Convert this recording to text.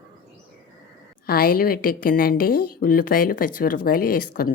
Oil పెట్టెక్కిందండి. ఉల్లిపాయలు పచ్చిమిరపకాయలు వేసుకుందాం.